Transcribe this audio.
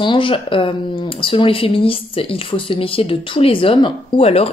Selon les féministes, il faut se méfier de tous les hommes ou alors